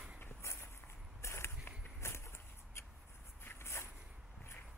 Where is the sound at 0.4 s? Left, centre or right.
Left.